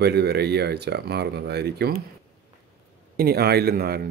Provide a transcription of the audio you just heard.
പരിധിവരെ ഈ ആഴ്ച മാറുന്നതായിരിക്കും. ഇനി ആയില്യം നാളിന്റെ.